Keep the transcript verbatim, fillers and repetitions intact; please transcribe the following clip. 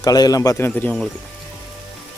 களையெல்லாம் பார்த்தீங்கன்னா தெரியும் உங்களுக்கு.